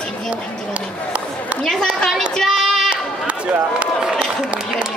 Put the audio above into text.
全然お返事がない。皆さんこんにちは。こんにちは。無理やり。